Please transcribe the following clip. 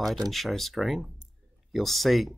Hide and show screen. You'll see